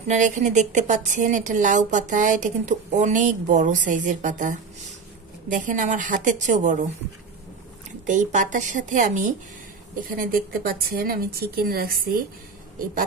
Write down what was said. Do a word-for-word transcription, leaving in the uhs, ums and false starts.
আপনারা এখানে দেখতে পাচ্ছেন এটা লাউ পাতা, এটা কিন্তু অনেক বড় সাইজের পাতা, দেখেন আমার হাতের চেয়েও বড়। তো এই পাতার সাথে আমি এখানে দেখতে পাচ্ছেন আমি চিকেন রাখছি। এই।